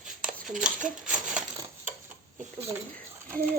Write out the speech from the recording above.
Секундочку. Як видно.